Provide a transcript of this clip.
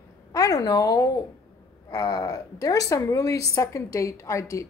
I don't know. There are some really second date idea.